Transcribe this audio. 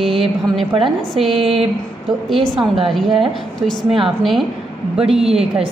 हमने पढ़ा ना सेब, तो ए साउंड आ रही है, तो इसमें आपने बड़ी ए का।